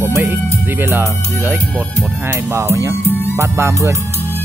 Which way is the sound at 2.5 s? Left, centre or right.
Right.